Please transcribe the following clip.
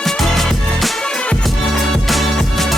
(no speech)